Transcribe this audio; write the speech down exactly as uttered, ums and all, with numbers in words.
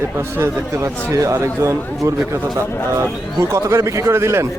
এপাশে দেখতে পাচ্ছি আরেকজন গুড় বিক্রেতা। দা- আহ, গুড় কত করে বিক্রি করে দিলেন?